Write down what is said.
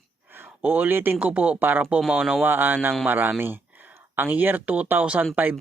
Uulitin ko po para po maunawaan ng marami. Ang year 2005.